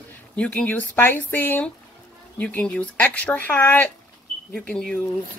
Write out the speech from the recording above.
You can use spicy. You can use extra hot. You can use,